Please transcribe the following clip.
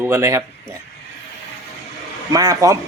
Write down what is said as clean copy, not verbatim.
ดูกันเลยครับเนี่ย มาพร้อม